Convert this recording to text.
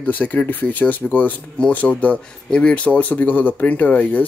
The security features, because most of the, maybe it's also because of the printer, I guess.